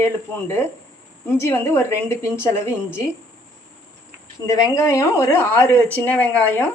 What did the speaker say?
7 பூண்டு, இஞ்சி வந்து ஒரு 2 பிஞ்ச் அளவு இஞ்சி. இந்த வெங்காயம் ஒரு 6 சின்ன வெங்காயம்.